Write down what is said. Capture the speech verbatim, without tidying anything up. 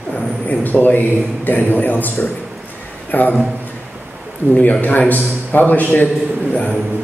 uh, employee, Daniel Ellsberg. Um, New York Times published it. Um,